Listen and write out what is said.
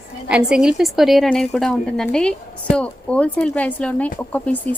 And single piece courier అనేది కూడా ఉంటుందండి. సో హోల్సేల్ ప్రైస్లోనే ఒక్క పీస్.